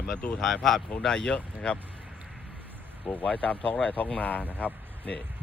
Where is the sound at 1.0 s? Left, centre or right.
Centre.